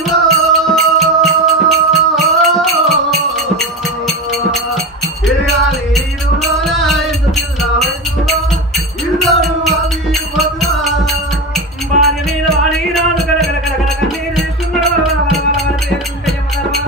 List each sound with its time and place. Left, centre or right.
0.0 s music: centre